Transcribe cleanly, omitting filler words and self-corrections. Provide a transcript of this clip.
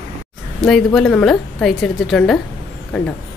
ഇതുപോലെ നമ്മൾ തയ്ച്ചെടുത്തിട്ടുണ്ട്, കണ്ടോ.